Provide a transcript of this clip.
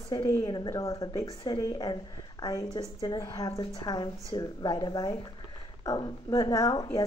City, in the middle of a big city, and I just didn't have the time to ride a bike. But now, yes.